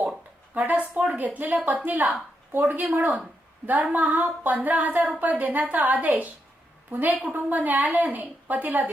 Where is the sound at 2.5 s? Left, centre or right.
Right.